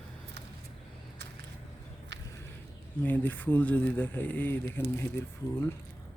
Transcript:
মেহেদির ফুল যদি দেখাই, এই দেখেন মেহেদির ফুল।